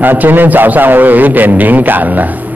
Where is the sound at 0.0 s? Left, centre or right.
Right.